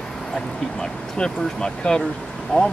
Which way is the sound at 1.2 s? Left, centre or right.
Centre.